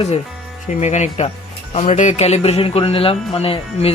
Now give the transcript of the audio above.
আছে, সেই মেকানিকটা আমরা এটাকে ক্যালিব্রেশন করে নিলাম, মানে।